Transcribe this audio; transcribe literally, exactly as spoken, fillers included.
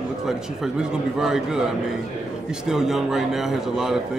Looks like a true freshman. He's gonna be very good. I mean, he's still young right now, has a lot of things.